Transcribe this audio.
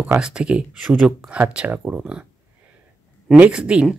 কাছ থেকে সুযোগ হাতছাড়া করো না। নেক্সট দিন।